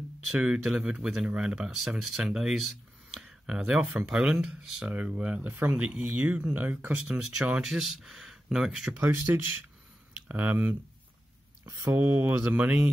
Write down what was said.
Two delivered within around about 7 to 10 days. They are from Poland, so they're from the EU, no customs charges, no extra postage. For the money,